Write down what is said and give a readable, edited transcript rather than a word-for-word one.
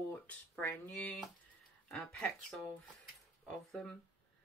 Bought brand new packs of them.